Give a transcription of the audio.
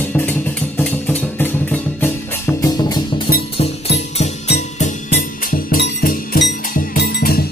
(no speech)